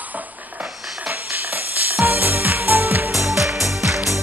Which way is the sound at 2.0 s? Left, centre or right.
Right.